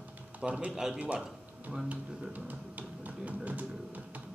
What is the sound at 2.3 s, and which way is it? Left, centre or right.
Speech, right.